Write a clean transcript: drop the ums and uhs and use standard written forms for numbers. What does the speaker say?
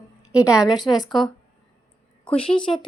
ఈ టాబ్లెట్స్ వేసుకో. ఖుషీ చేతి.